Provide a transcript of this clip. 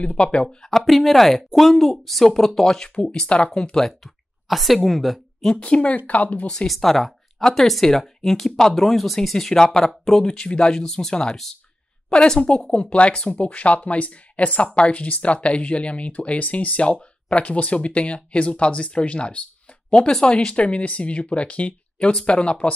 Do papel. A primeira é: quando seu protótipo estará completo? A segunda, em que mercado você estará? A terceira, em que padrões você insistirá para a produtividade dos funcionários? Parece um pouco complexo, um pouco chato, mas essa parte de estratégia de alinhamento é essencial para que você obtenha resultados extraordinários. Bom, pessoal, a gente termina esse vídeo por aqui. Eu te espero na próxima.